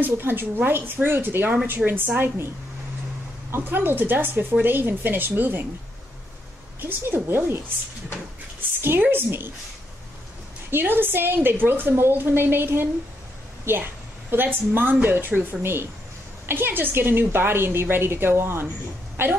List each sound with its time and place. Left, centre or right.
0.0 s a woman's voice: right
3.5 s a woman's voice: right
6.8 s a woman's voice: right
8.8 s a woman's voice: right
10.7 s a woman's voice: right